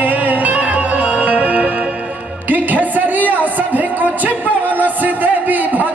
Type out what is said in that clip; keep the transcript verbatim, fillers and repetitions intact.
कि खेसरिया सभी कुछ पवनस देवी।